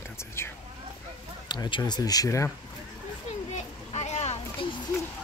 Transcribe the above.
Uitați aici. Aici este ieșirea.